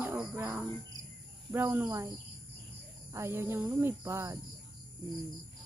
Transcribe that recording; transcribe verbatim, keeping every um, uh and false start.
Oh, brown. Brown white. Ayaw niyang lumipad. Mm.